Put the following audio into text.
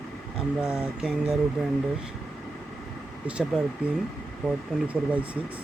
আমরা ক্যাঙ্গারু ব্র্যান্ডের stapler pin for 24x6।